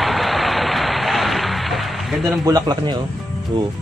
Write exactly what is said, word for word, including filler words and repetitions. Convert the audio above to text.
Ganda ng bulaklak niya, oh. Oo.